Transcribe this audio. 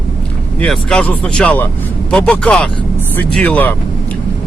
Не, скажу сначала, по боках сиділа.